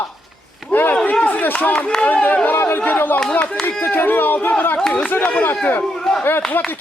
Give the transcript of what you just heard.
Evet, ikisi de şu an önde beraber geliyorlar. Murat ilk tekerleği aldı, bıraktı. Hızır da bıraktı. Evet, Murat.